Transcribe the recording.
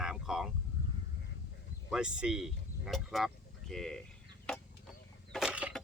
ามของ YC นะครับ โอเค